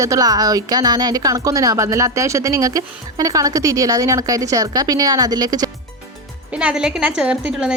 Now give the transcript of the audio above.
ഒഴിക്കാൻ. ഞാൻ അതിന്റെ കണക്കൊന്നും ഞാൻ പറഞ്ഞില്ല. അത്യാവശ്യത്തിന് നിങ്ങൾക്ക് അതിന്റെ കണക്ക് തിരിയല്ല, അതിന് കണക്കായിട്ട് ചേർക്കുക. പിന്നെ അതിലേക്ക് ഞാൻ ചേർത്തിട്ടുള്ളത്.